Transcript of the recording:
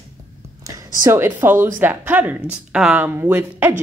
So it follows that patterns with edges.